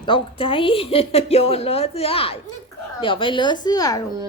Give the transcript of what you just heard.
ตกใจ โยนเลอะเสื้อ เดี๋ยวไปเลอะเสื้อลูก